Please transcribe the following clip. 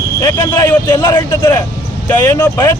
ಯಾಕಂದ್ರೆ ಇವತ್ತು ಎಲ್ಲರೂ ಹೇಳ್ತಿದ್ದಾರೆ, ಏನೋ ಭಯ.